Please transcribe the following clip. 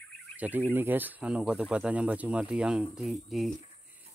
Jadi ini guys, anu obat-obatannya Mbah Jumadi yang di.